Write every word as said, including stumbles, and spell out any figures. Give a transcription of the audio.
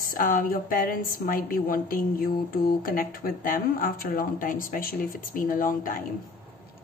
Uh, your parents might be wanting you to connect with them after a long time, especially if it's been a long time.